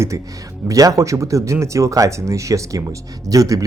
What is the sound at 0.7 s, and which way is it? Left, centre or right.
Speech, right.